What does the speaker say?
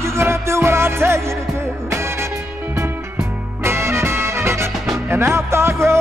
You're gonna do what I tell you to do. And after I grow